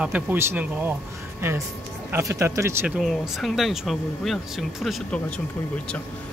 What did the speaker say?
앞에 보이시는 거, 예, 앞에 배터리 제동 상당히 좋아 보이고요. 지금 프로슈토가 좀 보이고 있죠.